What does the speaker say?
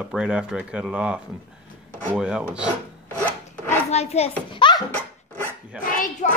Up right after I cut it off, and boy, that was... I was like this. Ah! Yeah.